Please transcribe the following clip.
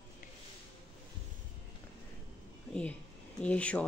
ये शॉल।